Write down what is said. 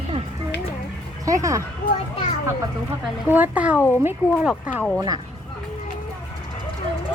ใช่ค่ะ ผลักประตูเข้าไปเลย กลัวเต่าไม่กลัวหรอกเต่าน่ะ